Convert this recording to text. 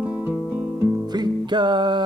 Flicka.